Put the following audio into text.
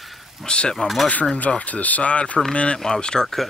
I'm gonna set my mushrooms off to the side for a minute while we start cutting.